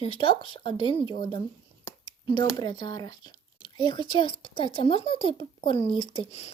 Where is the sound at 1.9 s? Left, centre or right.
Centre.